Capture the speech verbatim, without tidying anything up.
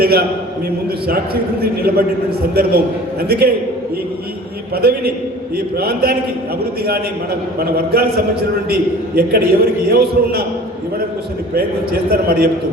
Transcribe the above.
మీ ముందు సాక్షి నిలబడేటువంటి సందర్భం. అందుకే ఈ ఈ ఈ పదవిని ఈ ప్రాంతానికి అభివృద్ధి కానీ మన మన వర్గాలకు సంబంధించినటువంటి ఎక్కడ ఎవరికి ఏ అవసరం ఉన్నా ఇవ్వడం కోసం ప్రయత్నం చేస్తారని మాట చెప్తూ.